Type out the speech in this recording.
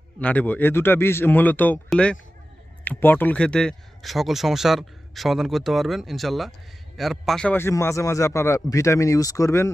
Nativo, এই দুটা বিষ মূলত পটল খেতে সকল সমস্যার সমাধান করতে পারবেন ইনশাল্লাহ। এর পাশাপাশি মাঝে মাঝে আপনারা ভিটামিন ইউজ করবেন।